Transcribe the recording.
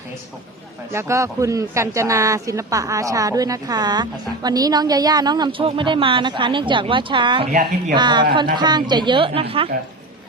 แล้วก็คุณกัญจนาศิลปะอาชาด้วยนะคะ วันนี้น้องยาย่าน้องนำโชคไม่ได้มานะคะ เนื่องจากว่าช้าง ขออนุญาตนิดเดียวเพราะว่า ค่อนข้างจะเยอะนะคะ ก็